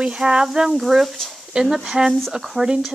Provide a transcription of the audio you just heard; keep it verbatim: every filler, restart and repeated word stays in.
We have them grouped in the pens according to